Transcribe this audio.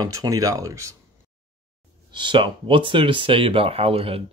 $20. So, what's there to say about Howlerhead?